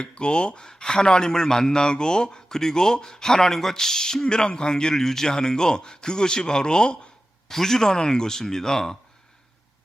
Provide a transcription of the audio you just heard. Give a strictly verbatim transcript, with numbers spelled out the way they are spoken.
맺고 하나님을 만나고 그리고 하나님과 친밀한 관계를 유지하는 것, 그것이 바로 부지런하는 것입니다.